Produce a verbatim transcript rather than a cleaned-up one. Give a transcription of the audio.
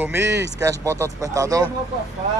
Dormir, esquece de botar o despertador.